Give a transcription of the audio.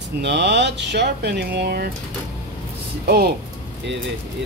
It's not sharp anymore. Oh, it